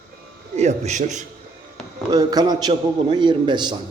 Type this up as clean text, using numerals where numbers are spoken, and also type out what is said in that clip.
Yapışır. Kanat çapı bunun 25 santim.